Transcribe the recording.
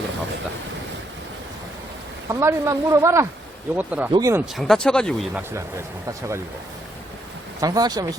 갑시다. 한 마리만 물어봐라. 요것더라. 여기는 장타 쳐가지고 이제 낚시를 할 거예요. 장타 쳐가지고. 장타 낚시하면.